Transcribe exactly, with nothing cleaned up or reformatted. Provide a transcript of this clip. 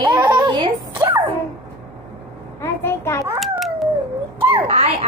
Is I.